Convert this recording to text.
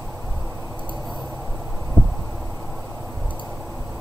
(no speech)